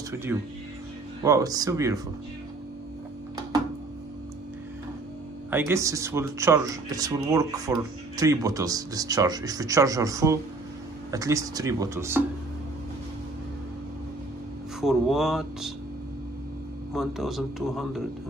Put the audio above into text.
With you. Wow, it's so beautiful. I guess this will charge, it will work for 3 bottles, this charge. If you charge her full, at least 3 bottles. For what? 1200.